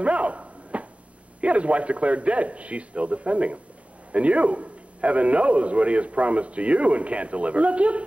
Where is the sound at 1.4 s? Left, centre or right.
Right.